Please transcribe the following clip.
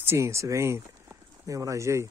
60 70. المهم راه جاي.